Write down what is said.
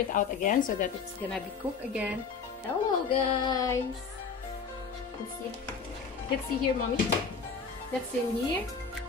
It out again so that it's gonna be cooked again. Hello guys. Let's see. Let's see here, mommy. Let's see here.